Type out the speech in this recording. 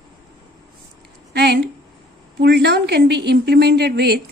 And pull down can be implemented with